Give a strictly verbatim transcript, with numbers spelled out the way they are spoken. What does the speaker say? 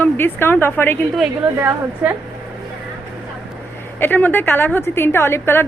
Discount অফারে কিন্তু এগুলো দেওয়া হচ্ছে। এটার মধ্যে কালার হচ্ছে তিনটা, অলিভ কালার।